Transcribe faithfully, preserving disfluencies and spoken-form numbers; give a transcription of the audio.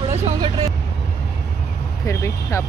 फिर भी आप।